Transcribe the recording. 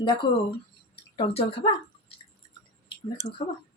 দেখো, টক জল খাবা? দেখো, খাবা।